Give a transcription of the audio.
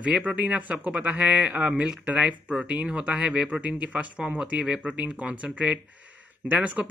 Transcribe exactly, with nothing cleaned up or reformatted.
वे protein आप सबको पता है milk derive protein होता है। वे प्रोटीन की फर्स्ट फॉर्म होती है वे protein concentrate. Then उसको।